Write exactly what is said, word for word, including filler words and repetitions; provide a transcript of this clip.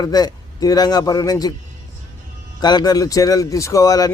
తీవ్రంగా పరిగణించి కలెక్టర్లు చర్యలు తీసుకోవాలని.